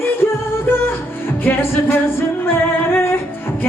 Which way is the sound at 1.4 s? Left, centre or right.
Left.